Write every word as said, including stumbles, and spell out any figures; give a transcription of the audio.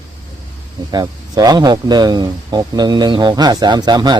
นี่ครับสองหกหนึ่งหกหนึ่งหนึ่งหกห้าสามสามห้า